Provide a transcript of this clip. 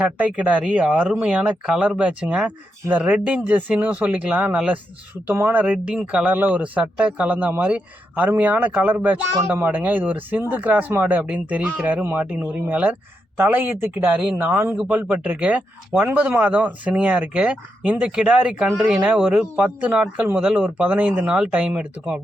சட்டை கிடாரி அருமையான கலர் பேட்சுங்க. இந்த ரெட்டின் ஜெர்சின்னு சொல்லிக்கலாம். நல்ல சுத்தமான ரெட்டின் கலரில் ஒரு சட்டை கலந்த மாதிரி அருமையான கலர் பேட்ச் கொண்ட மாடுங்க. இது ஒரு சிந்து கிராஸ் மாடு அப்படின்னு தெரிவிக்கிறாரு மாட்டின் உரிமையாளர். தலையீத்து கிடாரி 4 பல் பட்டிருக்கு. 9 மாதம் சினியாக இருக்குது. இந்த கிடாரி கன்றினை ஒரு 10 நாட்கள் முதல் ஒரு 15 நாள் டைம் எடுத்துக்கும்.